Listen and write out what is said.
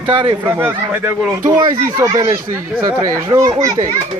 Tare frumos. Tu ai zis să o belești să trăiești, nu? Uite.